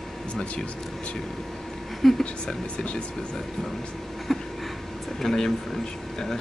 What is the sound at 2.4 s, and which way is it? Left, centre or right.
Speech, left.